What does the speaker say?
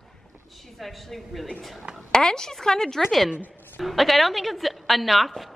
She's actually really tough. And she's kind of driven. Like, I don't think it's enough.